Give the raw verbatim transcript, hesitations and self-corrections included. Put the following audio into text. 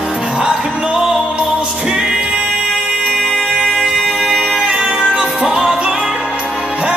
I can almost hear the Father.